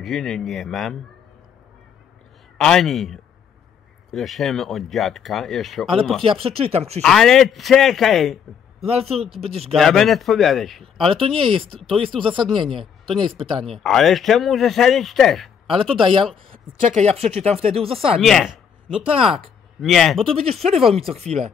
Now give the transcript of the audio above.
Rodziny nie mam. Ani zaczniemy od dziadka, jeszcze Ale ja przeczytam, Krzysiek. Ale czekaj! No ale co ty będziesz gadał? Ja będę odpowiadać. Ale to nie jest, to jest uzasadnienie. To nie jest pytanie. Ale chcę uzasadnić też. Ale to daj, ja... Czekaj, ja przeczytam, wtedy uzasadnisz. Nie. No tak. Nie. Bo to będziesz przerywał mi co chwilę.